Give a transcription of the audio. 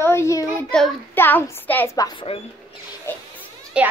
Show you the downstairs bathroom. It